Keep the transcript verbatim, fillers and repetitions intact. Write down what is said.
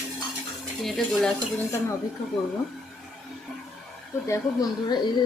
চিনিটা গলে আসা পর্যন্ত আমি অপেক্ষা করব। তো দেখো বন্ধুরা, এই।